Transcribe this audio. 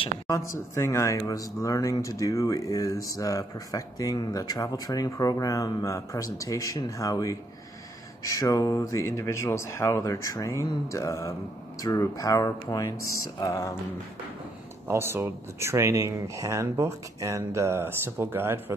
Constant thing I was learning to do is perfecting the travel training program presentation, how we show the individuals how they're trained through PowerPoints, also the training handbook and a simple guide for